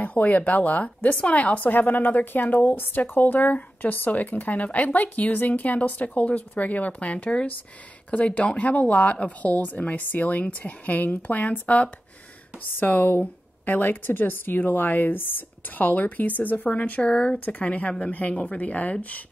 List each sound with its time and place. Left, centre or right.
0.0 s a woman's voice: left
17.1 s speech: centre
17.5 s a woman's voice: left